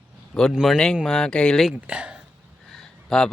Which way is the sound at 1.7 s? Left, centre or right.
Centre.